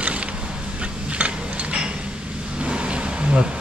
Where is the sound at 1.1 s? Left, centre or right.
Right.